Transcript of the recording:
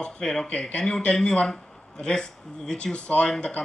Software. Okay. Can you tell me one risk which you saw in the